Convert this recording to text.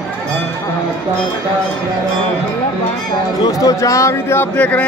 दोस्तों जहाँ अभी आप देख रहे हैं।